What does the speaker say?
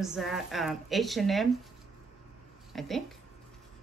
H&M, I think.